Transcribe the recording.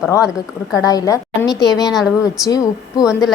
அப்புறம் அதுக்கு ஒரு கடாயில் தண்ணி தேவையான அளவு வச்சு உப்பு வந்து.